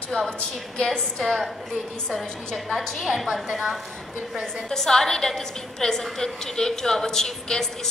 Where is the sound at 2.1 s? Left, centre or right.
Centre.